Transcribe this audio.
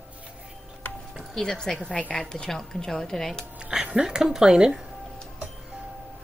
He's upset because I got the controller today. I'm not complaining.